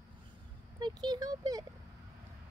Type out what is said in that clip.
I can't help it.